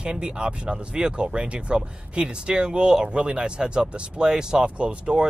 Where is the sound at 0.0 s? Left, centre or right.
Right.